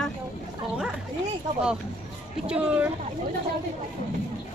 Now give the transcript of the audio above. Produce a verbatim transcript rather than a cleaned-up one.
Oo nga. Oh, picture.